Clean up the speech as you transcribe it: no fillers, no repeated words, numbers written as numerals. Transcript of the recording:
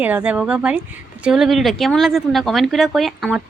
এরাও যাবো গা বাড়ি। তো চলো, ভিডিওটা কেমন লাগছে তোমরা কমেন্ট করে কই আমার।